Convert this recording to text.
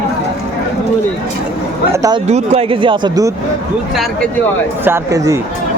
তাহলে দুধ কয় কেজি আছে? দুধ? দুধ 4 কেজি হয়। 4 কেজি।